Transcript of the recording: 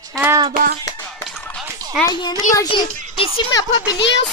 Ha bak. Ha yeni başı. İsim yapabiliyorsun.